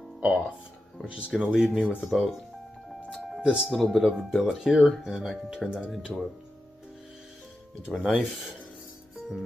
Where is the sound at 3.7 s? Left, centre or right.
Centre.